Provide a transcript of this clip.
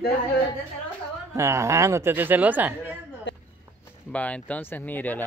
Ajá, no estés celosa. Va, entonces mire, la